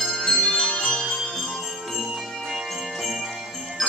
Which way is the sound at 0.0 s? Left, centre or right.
Centre.